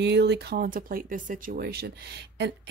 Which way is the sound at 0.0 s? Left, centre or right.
Right.